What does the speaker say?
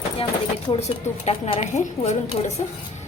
यामध्ये मी थोडंसं तूप टाकणार आहे वरून थोडंसं.